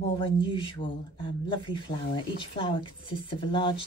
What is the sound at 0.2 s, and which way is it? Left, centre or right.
Speech, centre.